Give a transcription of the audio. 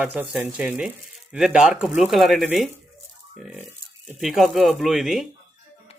WhatsApp send చేయండి. ఇదే dark blue colour అండి. ఇది పీకాక్ బ్లూ ఇది.